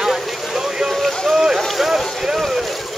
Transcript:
Get on the other side. Travis, get out of there.